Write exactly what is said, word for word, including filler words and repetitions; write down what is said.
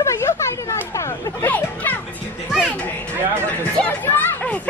You hide and I'll count. Okay, count. One, two, three.